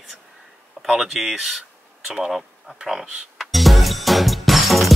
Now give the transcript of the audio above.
Apologies tomorrow, I promise.